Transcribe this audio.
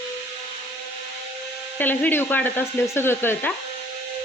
त्याला व्हिडिओ काढत असल्यावर सगळं कळतं.